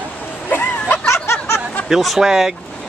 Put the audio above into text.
Little swag.